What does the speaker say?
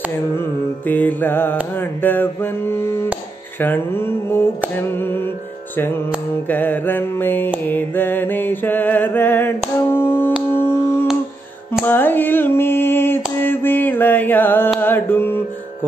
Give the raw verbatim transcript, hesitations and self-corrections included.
செந்திலாண்டவன் ஷண்முகன் சங்கரன் மைந்தனை சரணம். மயில் மீது விளையாடும்.